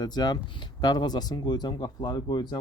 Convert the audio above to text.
Darvazasını qoyacağam, qapıları qoyacağam.